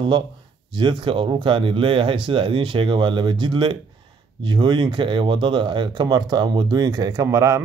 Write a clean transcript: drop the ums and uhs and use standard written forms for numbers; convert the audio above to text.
Jidadka oo dhulkani leeyahay, sida idiin sheegay, waa laba jidle. Jihooyinka ay wadada ay ka marto ama wadooyinka ay ka maraan.